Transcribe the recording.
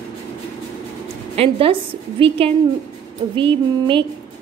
And thus we make.